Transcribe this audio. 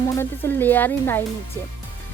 মনে হচ্ছে লেয়ারই নাই নিচে।